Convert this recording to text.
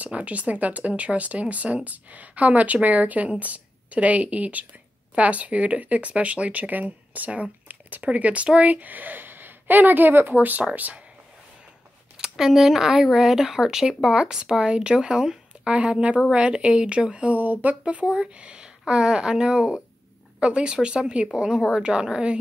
And I just think that's interesting since how much Americans today eat fast food, especially chicken. So it's a pretty good story, and I gave it 4 stars. And then I read Heartshaped Box by Joe Hill. I have never read a Joe Hill book before. I know, at least for some people in the horror genre,